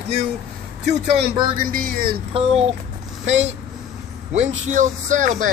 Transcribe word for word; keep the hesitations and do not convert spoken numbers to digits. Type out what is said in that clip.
New two-tone burgundy and pearl paint, windshield, saddlebag.